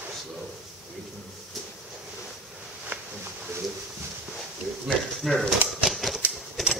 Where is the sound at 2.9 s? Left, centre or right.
Right.